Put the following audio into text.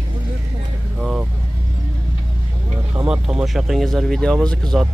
Hop. Marhamat, tomosha qilingizlar videomizni, kuzatib.